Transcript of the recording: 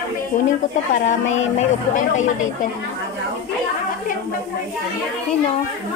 Kunin ko to para may upuan kayo dito. Sino?